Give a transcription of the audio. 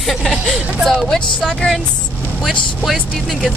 So which soccer and which voice do you think is